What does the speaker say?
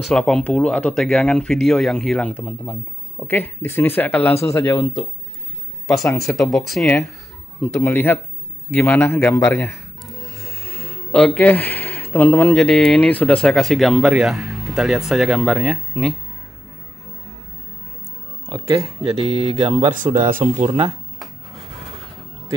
80 atau tegangan video yang hilang teman-teman. Oke, di sini saya akan langsung saja untuk pasang set-top boxnya ya, untuk melihat gimana gambarnya. Oke teman-teman, jadi ini sudah saya kasih gambar ya. Kita lihat saja gambarnya nih. Oke, jadi gambar sudah sempurna.